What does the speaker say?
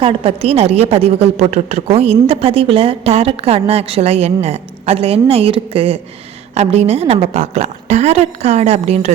Card பற்றி நிறைய பதிவுகள் போட்டுட்ருக்கோம். இந்த பதிவில் டேரட் கார்டுனா ஆக்சுவலாக என்ன, அதில் என்ன இருக்குது அப்படின்னு நம்ம பார்க்கலாம். டேரட் கார்டு அப்படின்றது